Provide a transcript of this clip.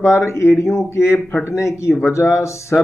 पर एड़ियों के फटने की वजह।